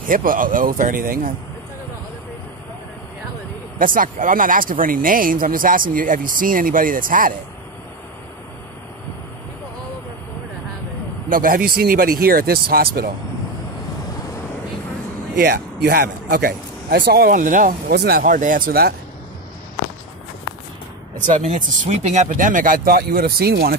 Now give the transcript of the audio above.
HIPAA oath or anything. It's talking about other patients' confidentiality. That's not, I'm not asking for any names. I'm just asking you, have you seen anybody that's had it? People all over Florida have it. No, but have you seen anybody here at this hospital? Me personally? Yeah, you haven't. Okay. That's all I wanted to know. It wasn't that hard to answer that. It's, I mean, it's a sweeping epidemic. I thought you would have seen one.